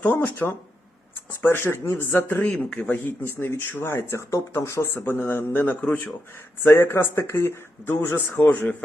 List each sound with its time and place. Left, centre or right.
0.0 s speech: left